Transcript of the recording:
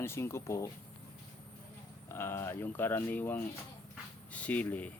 Pansin ko po, yung karaniwang sili.